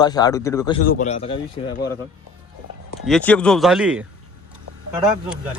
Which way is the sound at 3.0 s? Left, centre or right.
Centre.